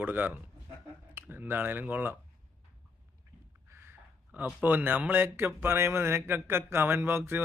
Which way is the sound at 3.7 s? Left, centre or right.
Right.